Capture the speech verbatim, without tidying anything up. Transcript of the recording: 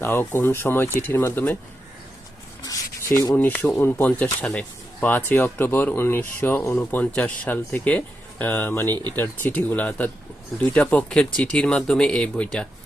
তাও কোন সময় চিঠির মাধ্যমে? সেই উনিশশো উনপঞ্চাশ সালে, পাঁচই অক্টোবর উনিশশো উনপঞ্চাশ সাল থেকে মানে এটার চিঠিগুলো, অর্থাৎ দুইটা পক্ষের চিঠির মাধ্যমে এই বইটা।